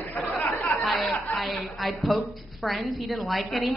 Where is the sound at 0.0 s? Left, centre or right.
Left.